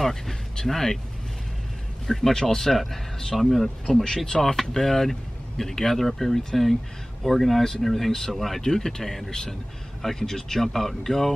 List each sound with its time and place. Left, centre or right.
0.0 s a sound: centre
0.7 s speech: centre
2.0 s speech: centre
8.6 s speech: centre